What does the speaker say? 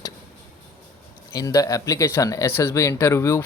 In the application, SSB interview.